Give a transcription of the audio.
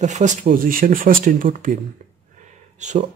The first position, first input pin. So